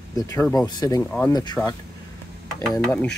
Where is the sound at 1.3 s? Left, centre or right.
Centre.